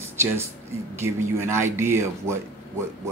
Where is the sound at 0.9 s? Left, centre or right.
Centre.